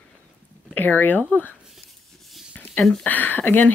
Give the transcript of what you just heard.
Ariel. And again,